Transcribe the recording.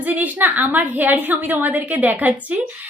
জিনিস না, আমার হেয়ারই আমি তোমাদেরকে দেখাচ্ছি।